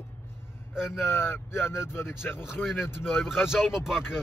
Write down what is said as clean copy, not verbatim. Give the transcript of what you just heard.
En ja, net wat ik zeg, we groeien in het toernooi. We gaan ze allemaal pakken.